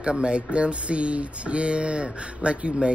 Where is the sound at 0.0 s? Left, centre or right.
Right.